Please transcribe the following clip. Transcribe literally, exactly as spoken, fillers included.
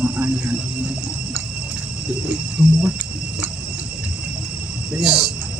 Đây.